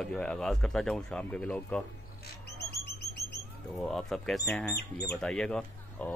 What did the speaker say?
जो है आगाज़ करता जाऊँ शाम के व्लॉग का। तो आप सब कैसे हैं ये बताइएगा। और।